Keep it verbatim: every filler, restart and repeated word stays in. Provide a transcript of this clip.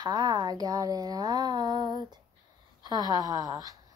Ha, I got it out. Ha ha ha.